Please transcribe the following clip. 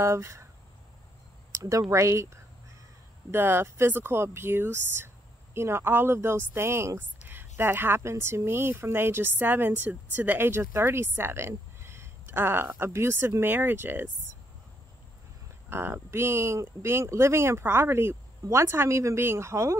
Of the rape, the physical abuse, you know, all of those things that happened to me from the age of 7 to the age of 37. Abusive marriages, living in poverty, one time even being homeless.